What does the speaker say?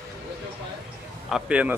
Apenas.